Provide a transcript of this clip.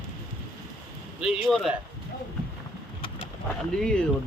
ರೀ ಇವರೇ ಅಲ್ಲಿ.